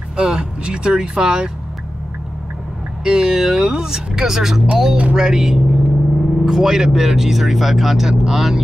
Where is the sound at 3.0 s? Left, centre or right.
Centre.